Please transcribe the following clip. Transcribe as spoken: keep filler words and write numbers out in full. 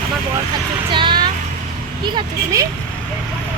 আমার বর খাচ্ছে চা। কি খাচ্ছ তুমি?